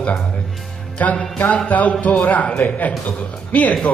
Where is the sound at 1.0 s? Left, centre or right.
Left.